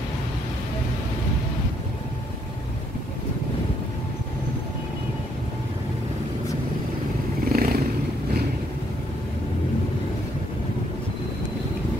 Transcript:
(no speech)